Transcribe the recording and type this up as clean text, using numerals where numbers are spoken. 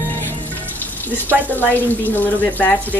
Despite the lighting being a little bit bad today,